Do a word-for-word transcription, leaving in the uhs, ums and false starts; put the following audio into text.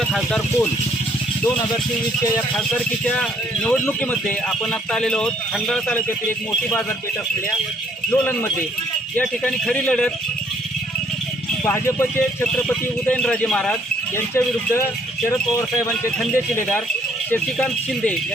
खासदार कोण? दोन हजार चोवीसच्या या खासदारकीच्या निवडणुकीमध्ये आपण आत्ता आलेलो आहोत खंडाळा तालुक्यातील एक मोठी बाजारपेठ असलेल्या लोलनमध्ये. या ठिकाणी खरी लढत भाजपचे छत्रपती उदयनराजे महाराज यांच्या विरुद्ध शरद पवार साहेबांचे खंदे शिलेदार शशिकांत शिंदे.